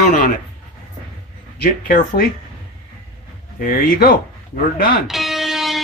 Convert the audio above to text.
On it. Carefully. There you go. You're done.